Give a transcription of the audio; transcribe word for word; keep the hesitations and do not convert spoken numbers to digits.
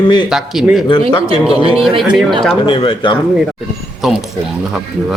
มี ตักกิน มี เงินตักกินก็มี อันนี้มันจำ อันนี้ไว้จำ เป็นต้มขมนะครับ หรือว่า